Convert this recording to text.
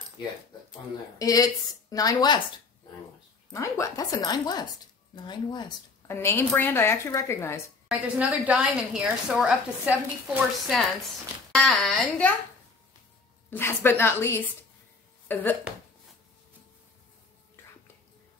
Yeah, that one there. It's 9 West. 9 West. 9 West. That's a 9 West. 9 West. A name brand I actually recognize. All right, there's another dime in here, so we're up to 74 cents. And last but not least, the dropped it.